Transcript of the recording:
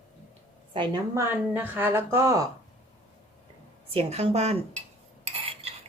ใส่น้ำมันนะคะ แล้วก็ เสียงข้างบ้าน